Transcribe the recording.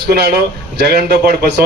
చేసుకున్నాడు. జగన్తో పాటు 10.